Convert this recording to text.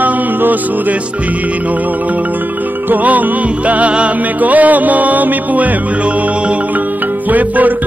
Su destino. Contame cómo mi pueblo fue por.